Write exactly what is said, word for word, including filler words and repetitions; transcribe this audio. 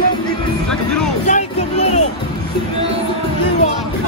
Jacob Little! Jacob Little! You are.